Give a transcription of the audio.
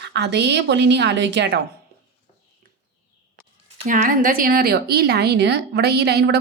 അതേപോലെ ഇനി ആലോചിക്കാം കേട്ടോ. ഞാൻ എന്താ ചെയ്യണമെന്ന് അറിയോ? ഈ ലൈന് ഇവിടെ, ഈ ലൈൻ ഇവിടെ.